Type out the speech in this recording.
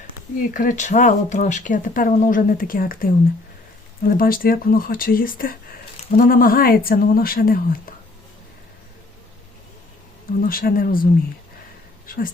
І кричало трошки, а тепер воно вже не таке активне. Але бачите, як воно хоче їсти? Воно намагається, але воно ще не годно. Воно ще не розуміє. Щось.